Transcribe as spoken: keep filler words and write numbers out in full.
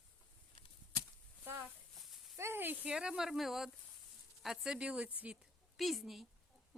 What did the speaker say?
Так, це гейхера мармелад, а це білоцвіт. Пізній.